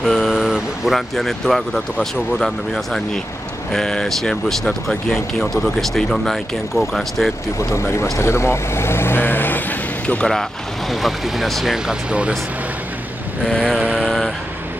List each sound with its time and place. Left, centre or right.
0.0 s a sound: centre
0.5 s speech: centre
7.5 s speech: left
10.0 s speech: centre
10.9 s speech: centre
11.7 s speech: centre
13.5 s vehicle: centre